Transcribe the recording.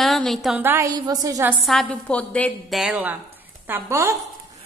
Então daí você já sabe o poder dela, tá bom?